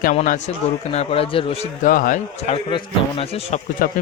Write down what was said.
কেমন আছে, গরু কেনার পরে যে রসিদ দেওয়া হয়, ছাড় খরচ কেমন আছে, সব কিছু আপনি।